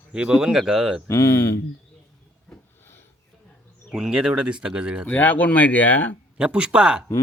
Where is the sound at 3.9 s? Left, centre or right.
Centre.